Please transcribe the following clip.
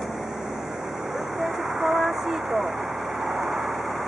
運転席パワーシート。